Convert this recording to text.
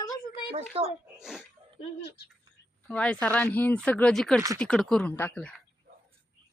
वायसरान हिन सगळं जिकडची तिकड करून टाकलं.